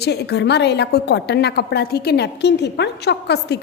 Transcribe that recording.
છે એ ઘરમાં રહેલા કોઈ કોટનના કપડાથી કે નેપકિનથી પણ ચોક્કસથી.